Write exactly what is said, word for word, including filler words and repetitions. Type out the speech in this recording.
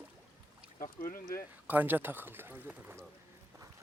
Bak önünde Kanca takıldı. Kanca takıldı abi.